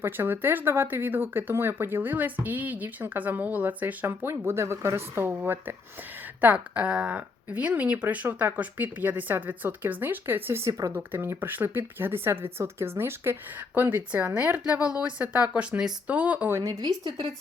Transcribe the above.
Почали теж давати відгуки, тому я поділилась, і дівчинка замовила цей шампунь, буде використовувати. Так, він мені прийшов також під 50% знижки. Ці всі продукти мені прийшли під 50% знижки. Кондиціонер для волосся також не 100, ой, не 230.